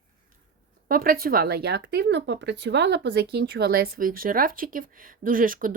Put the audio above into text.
Попрацювала я активно, попрацювала, позакінчувала я своїх жирафчиків. Дуже шкодую.